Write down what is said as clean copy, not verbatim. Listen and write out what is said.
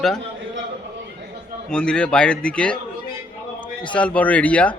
মন্দিরের বাইরের দিকে বিশাল বড় এরিয়া।